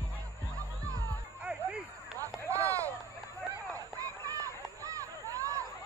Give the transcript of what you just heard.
Hey, D. Let's go.